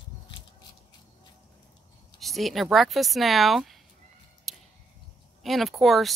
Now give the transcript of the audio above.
She's eating her breakfast now. And of course,